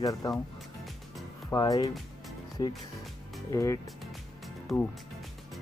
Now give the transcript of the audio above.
करता हूँ 5682।